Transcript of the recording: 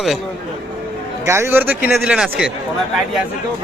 গাভি করে তো কিনে দিলেন আজকে।